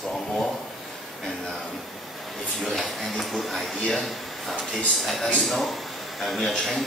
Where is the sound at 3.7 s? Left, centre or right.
Centre.